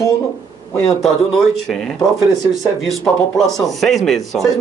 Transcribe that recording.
Turno, manhã, tarde ou noite, para oferecer os serviços para a população. 6 meses só. 6